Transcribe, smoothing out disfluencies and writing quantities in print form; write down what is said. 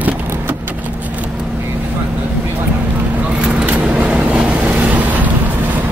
Okay, this one, the three one.